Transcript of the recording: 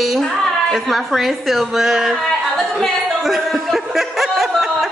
Hi. It's my friend Silva. Hi. I look a mess over.